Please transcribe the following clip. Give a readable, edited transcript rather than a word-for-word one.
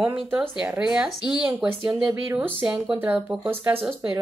Vómitos, diarreas, y en cuestión de virus se han encontrado pocos casos, pero